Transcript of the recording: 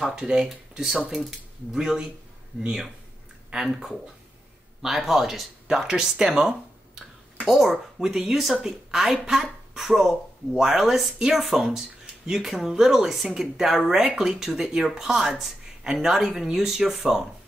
Talk today to something really new and cool. My apologies, Dr. Stemo, or with the use of the iPad Pro wireless earphones, you can literally sync it directly to the earpods and not even use your phone.